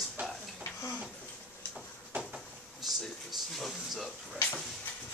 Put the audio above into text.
Back. Let's see if this opens up correctly.